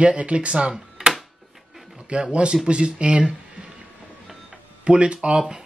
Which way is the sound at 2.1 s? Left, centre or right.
Right.